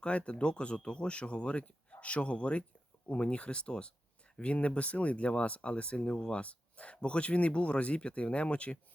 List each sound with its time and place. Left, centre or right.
0.0 s speech: left